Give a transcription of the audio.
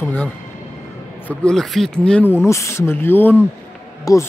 من هنا، فبيقول لك في 2.5 مليون جزء.